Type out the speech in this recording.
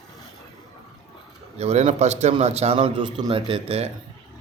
ఎవరైనా first time నా channel చూస్తున్నట్టయితే.